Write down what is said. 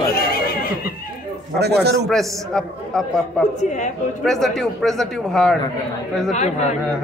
Upwards, press up, up, up, up. Press the tube, press the tube hard. Press the tube hard.